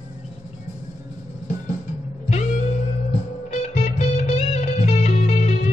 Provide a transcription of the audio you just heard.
(no speech)